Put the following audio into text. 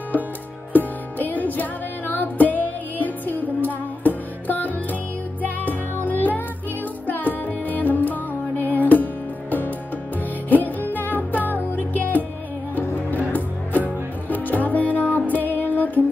Been driving all day into the night. Gonna lay you down, love you right, and in the morning. Hitting that road again. Driving all day looking.